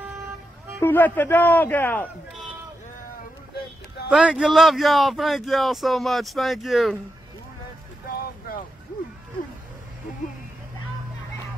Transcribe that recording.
Who let the dog out? Thank you, love y'all. Thank y'all so much. Thank you. Who let the dog out?